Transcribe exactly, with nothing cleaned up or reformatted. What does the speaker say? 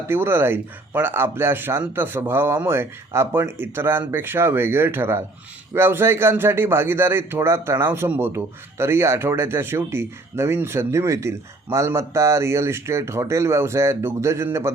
तीव्र राहील, पण आपल्या शांत स्वभावामुळे आपण इतरांपेक्षा वेगळे ठराल. व्यावसायिकांसाठी भागीदारीत थोडा तणाव संभवतो, तरीही आठवड्याच्या शेवटी नवीन संधी मिळतील. मालमत्ता, real estate, hotel व्यवसाय, दुग्धजन्य पदार्थ.